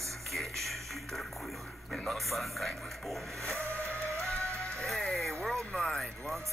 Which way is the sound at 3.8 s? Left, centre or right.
Right.